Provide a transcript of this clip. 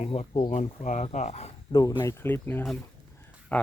วัดภูมันฟ้าก็ดูในคลิปนะครับ